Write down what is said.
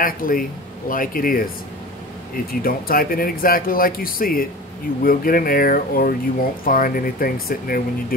Exactly like it is. If you don't type it in exactly like you see it, you will get an error or you won't find anything sitting there when you do.